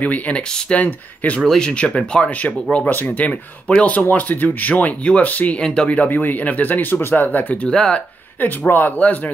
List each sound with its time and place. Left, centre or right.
0.0 s speech: left
0.7 s speech: left
1.4 s speech: centre
2.9 s speech: left; by 8.0 s centre
8.4 s speech: left